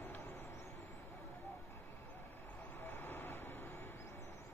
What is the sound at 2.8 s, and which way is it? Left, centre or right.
Vehicle, left.